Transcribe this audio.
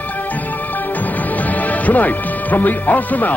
Tonight, from the awesome